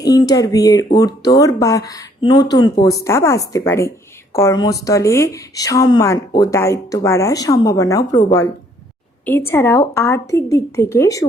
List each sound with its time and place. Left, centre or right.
0.0 s speech: centre